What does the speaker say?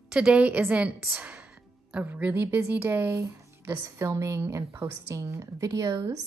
Today isn't a really busy day, just filming and posting videos.